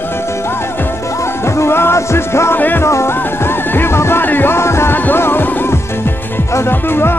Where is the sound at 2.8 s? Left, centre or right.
Left.